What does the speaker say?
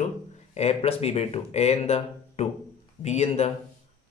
A plus B by two. A എന്താ? To. B എന്താ?